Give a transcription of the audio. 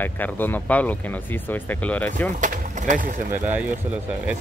Cardono Pablo, que nos hizo esta colaboración. Gracias, en verdad, yo se los agradezco.